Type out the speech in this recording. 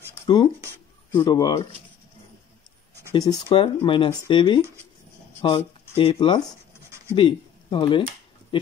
Two root over S square minus A B ভাগ এ plus B. তাহলে।